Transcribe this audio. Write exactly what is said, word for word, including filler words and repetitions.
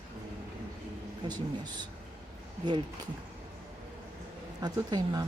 Kazimierz Wielki. A tutaj mamy.